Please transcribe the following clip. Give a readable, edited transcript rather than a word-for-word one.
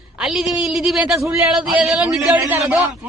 ಅಲ್ಲಿದೀವಿ ಇಲ್ಲಿದೀವಿ ಅಂತ ಸುಳ್ಳು ಹೇಳೋದು, ಎಲ್ಲ ನಿದ್ದೆ ಹೊಡಿತಾ ಇರೋದು.